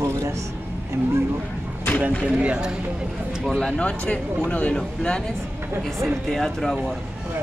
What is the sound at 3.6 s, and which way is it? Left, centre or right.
Speech, centre.